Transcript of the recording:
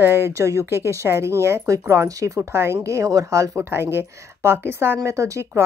जो यूके के शहरी हैं कोई कुरान शरीफ उठाएंगे और हल्फ उठाएंगे। पाकिस्तान में तो जी।